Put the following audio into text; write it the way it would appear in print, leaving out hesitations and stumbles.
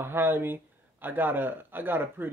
Behind me, I got a pretty